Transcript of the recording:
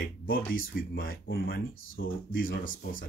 I bought this with my own money, so this is not a sponsored.